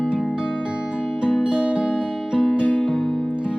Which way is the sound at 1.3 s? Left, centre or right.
Right.